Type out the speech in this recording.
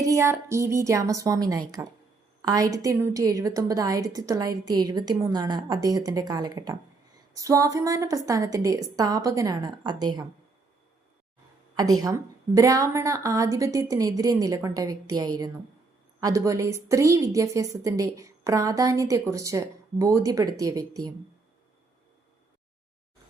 Periyar EV Ramaswamy Naicker 1879 1973 അദ്ദേഹത്തിന്റെ കാലഘട്ടം. സ്വാഭിമാന പ്രസ്ഥാനത്തിന്റെ സ്ഥാപകനാണ് അദ്ദേഹം. അദ്ദേഹം ബ്രാഹ്മണ ആധിപത്യത്തിനെതിരെ നിലകൊണ്ട വ്യക്തിയായിരുന്നു. അതുപോലെ സ്ത്രീ വിദ്യാഭ്യാസത്തിന്റെ പ്രാധാന്യത്തെക്കുറിച്ച് ബോധ്യപ്പെടുത്തിയ വ്യക്തിയും.